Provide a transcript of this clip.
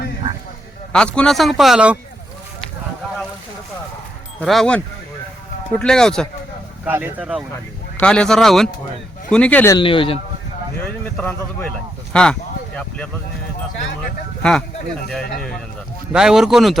आज कुणा संग पळाला हो? रावण. कुठल्या गावचा? कालेचा रावण. काल्याचा रावण. कुणी केलेलं नियोजन? नियोजन मित्रांचाच बैल आहे. ते आपल्यालाच नियोजन असल्यामुळे संध्याकाळी नियोजन झालं. ड्रायव्हर कोण होता?